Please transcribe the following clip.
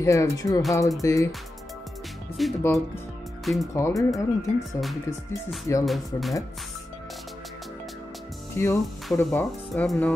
We have Jrue Holiday. Is it about team color? I don't think so, because this is yellow for Nets. Teal for the Bucks. I don't know.